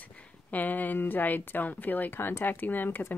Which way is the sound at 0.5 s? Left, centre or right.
Left.